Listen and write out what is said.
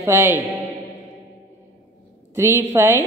5 3 5.